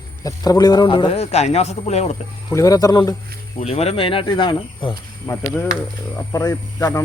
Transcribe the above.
എത്ര പുളിമരം ഉണ്ട് ഇവിടെ? അത് കഴിഞ്ഞ വർഷത്തെ പുളിയാണ് കൊടുത്തത്. പുളിമരം എത്ര ഉണ്ട്? പുളിമരം മെയിനായിട്ട് ഇതാണ്. മറ്റത് അപ്പുറം രണ്ടെണ്ണം.